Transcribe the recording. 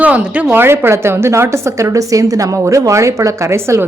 வந்துட்டு வாழைப்பழத்தை வந்து நாட்டு சர்க்கரையோடு சேர்ந்து நம்ம ஒரு வாழைப்பழ கரைசல்.